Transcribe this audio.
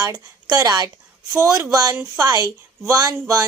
Karad 4151.